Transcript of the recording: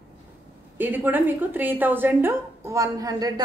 ఇది కూడా మీకు 3100.